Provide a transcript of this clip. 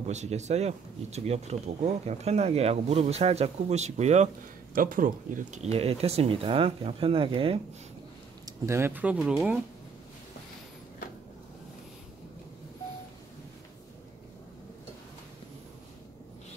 보시겠어요? 이쪽 옆으로 보고 그냥 편하게 하고 무릎을 살짝 굽으시고요. 옆으로 이렇게, 예, 됐습니다. 그냥 편하게. 그 다음에 probe로.